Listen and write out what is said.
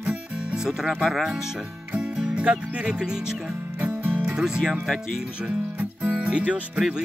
С утра пораньше, как перекличка, к друзьям таким же идешь привычно.